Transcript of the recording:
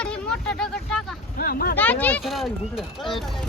मोठा दगड टाका. दाजी.